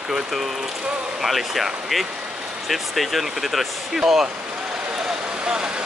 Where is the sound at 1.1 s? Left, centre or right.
Centre.